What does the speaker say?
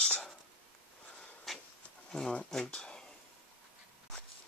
Anyway, out.